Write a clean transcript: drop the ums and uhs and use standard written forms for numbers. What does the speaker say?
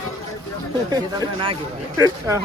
એ તમને ના કહેવાય.